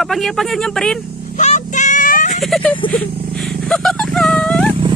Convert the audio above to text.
Panggil-panggil nyamperin. Hoka.